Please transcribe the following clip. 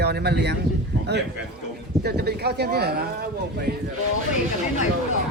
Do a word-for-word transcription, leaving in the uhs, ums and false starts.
เอานี้มาเลี้ยงเออ จะจะเป็นข้าวเที่ยงที่ไหนนะ ไปกับแม่หน่อย